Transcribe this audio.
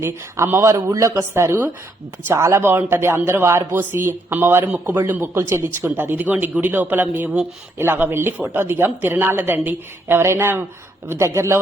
అమ్మవారు ఊళ్ళోకి వస్తారు, చాలా బాగుంటది. అందరూ వారిపోసి అమ్మవారు మొక్కుబళ్ళు మొక్కులు చెల్లించుకుంటారు. ఇదిగోండి గుడి లోపల మేము ఇలాగ వెళ్ళి ఫోటో దిగాం. తిరణాలదండి. ఎవరైనా దగ్గరలో.